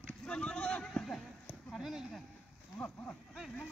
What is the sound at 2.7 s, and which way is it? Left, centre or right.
Livestock, left.